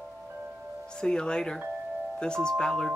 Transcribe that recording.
See you later. This is Ballard.